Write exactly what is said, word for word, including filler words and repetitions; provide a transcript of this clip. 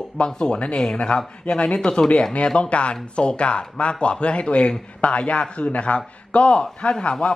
บางส่วนนั่นเองนะครับ ยังไงเนี่ยตัว Zoodiac เนี่ยต้องการ soul guard มากกว่าเพื่อให้ตัวเองตายยากขึ้นนะครับ ก็ถ้าถามว่า